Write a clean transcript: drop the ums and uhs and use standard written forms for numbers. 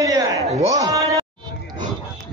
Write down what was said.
आहे. वा.